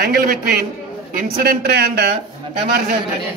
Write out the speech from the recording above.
Angle between incident ray and emergent ray.